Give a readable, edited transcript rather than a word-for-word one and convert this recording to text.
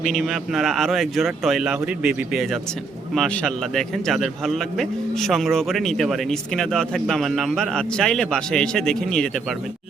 বিনিময়ে আপনারা আরও এক জোড়া টয় লাহোরির বেবি পেয়ে যাচ্ছেন। মার্শাল্লাহ, দেখেন, যাদের ভালো লাগবে সংগ্রহ করে নিতে পারেন। স্ক্রিনে দেওয়া থাকবে আমার নাম্বার, আর চাইলে বাসায় এসে দেখে নিয়ে যেতে পারবেন।